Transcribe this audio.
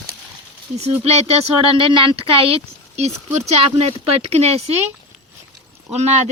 ఈ సూపులు అయితే చూడండి, నంటకాయ ఇసుకూరు చేపనైతే పట్టుకునేసి ఉన్నది.